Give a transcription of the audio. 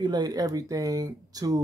Everything to